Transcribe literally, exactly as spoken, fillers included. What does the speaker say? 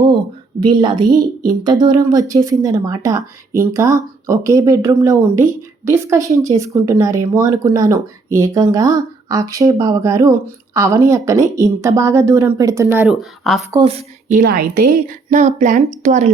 ఓ, వీళ్ళది ఇంత దూరం వచ్చేసిందనమాట. ఇంకా ఒకే బెడ్రూమ్లో ఉండి డిస్కషన్ చేసుకుంటున్నారేమో అనుకున్నాను. ఏకంగా అక్షయ్ బావగారు అవని అక్కని ఇంత బాగా దూరం పెడుతున్నారు. అఫ్కోర్స్ ఇలా అయితే నా ప్లాన్ త్వరలో.